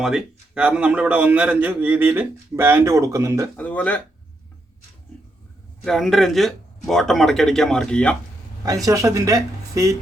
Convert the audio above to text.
മതി. കാരണം നമ്മളിവിടെ 1.5 ഇഞ്ച് വീതിയിൽ ബാൻഡ് കൊടുക്കുന്നുണ്ട്. അതുപോലെ 2.5 ഇഞ്ച് ബോട്ടം മടക്കി അടിക്കാൻ മാർക്ക് ചെയ്യാം. അതിനുശേഷം ഇതിന്റെ സീറ്റ്.